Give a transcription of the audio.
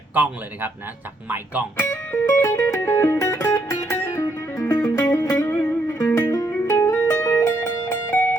กล้องเลยนะครับนะจากไมค์กล้อง